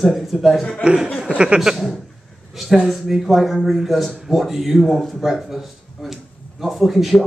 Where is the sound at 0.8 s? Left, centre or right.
Centre.